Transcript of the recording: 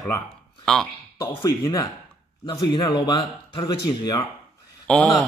烂。啊。到废品站，那废品站老板他是个近视眼儿。哦。